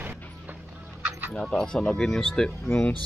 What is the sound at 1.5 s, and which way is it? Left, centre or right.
Speech, centre.